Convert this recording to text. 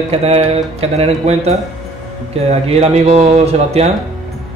Que tener en cuenta que aquí el amigo Sebastián.